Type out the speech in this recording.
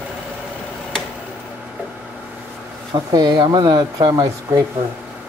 Okay, I'm going to try my scraper.